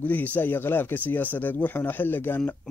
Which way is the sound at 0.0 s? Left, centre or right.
Left.